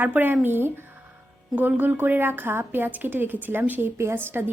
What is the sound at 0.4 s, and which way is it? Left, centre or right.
Speech, right.